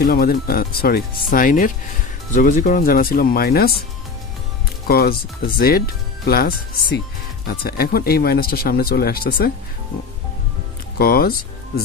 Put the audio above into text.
আমাদের, সরি, সাইনের যোগজীকরণ জানা ছিল minus cos z plus c। আচ্ছা, এখন এই মাইনাসটা সামনে চলে আসতেছে, cos।